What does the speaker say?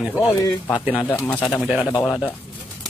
Patin ada, emas ada, mujair ada, bawal ada.